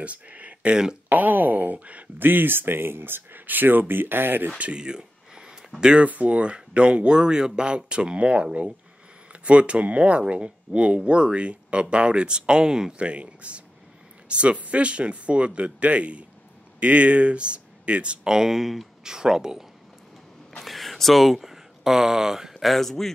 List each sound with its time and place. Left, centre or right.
0.0 s speech: right
1.0 s speech: right
2.1 s speech: right
4.7 s a sound: right
5.9 s speech: right; by 12.9 s centre
12.9 s speech: right
18.3 s speech: centre
19.0 s speech: centre
20.6 s speech: centre
22.8 s speech: centre